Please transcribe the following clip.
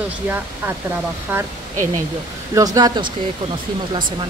Ya a trabajar en ello. Los datos que conocimos la semana